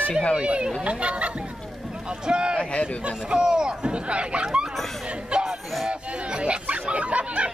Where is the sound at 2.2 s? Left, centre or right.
Right.